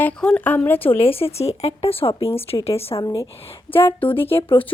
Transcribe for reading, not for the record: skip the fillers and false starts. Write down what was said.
এখন আমরা চলে এসেছি একটা শপিং স্ট্রিটের সামনে, যার দুদিকে প্রচুর।